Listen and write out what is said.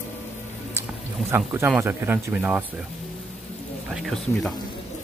영상 끄자마자 계란찜이 나왔어요. 다시 켰습니다.